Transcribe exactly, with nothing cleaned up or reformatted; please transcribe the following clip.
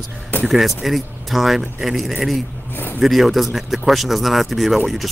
You can ask any time, any in any video. It doesn't the question does not have to be about what you just.